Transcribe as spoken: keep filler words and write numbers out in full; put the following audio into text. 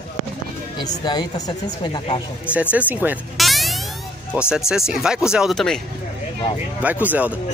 Esse daí tá setecentos e cinquenta na caixa. setecentos e cinquenta. Pô, setecentos e cinquenta. Vai com o Zelda também. Vai. Vai com o Zelda.